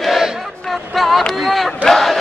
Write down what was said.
التعابين.